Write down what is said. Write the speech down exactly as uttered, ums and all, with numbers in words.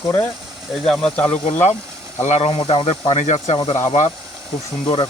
করে এই যে আমরা চালু করলাম, আল্লাহর রহমতে আমাদের পানি যাচ্ছে, আমাদের আবাদ খুব সুন্দর।